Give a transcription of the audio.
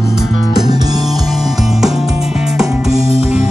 (no speech)